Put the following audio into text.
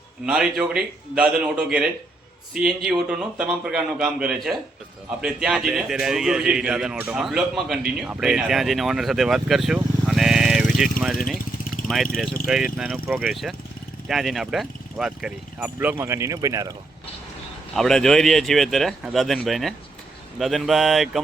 નારી ચોકડી, દાદન auto garage, CNG ઓટોનું તમામ પ્રકારનું કામ કરે છે. આપણે ત્યાં જઈને અત્યારે આવી ગયા છીએ દાદન ઓટોમાં. બ્લોકમાં કન્ટિન્યુ. આપણે ત્યાં જઈને ઓનર સાથે વાત કરશું અને વિઝિટમાં જઈને માહિતી લેશું, કઈ રીતના એનો પ્રોગ્રેસ છે. ત્યાં જઈને આપણે વાત કરી. આ બ્લોગમાં કન્ટિન્યુ બન્યા રહો. આપણે જોઈ રહ્યા છીએ અત્યારે દાદનભાઈને. દાદનભાઈ.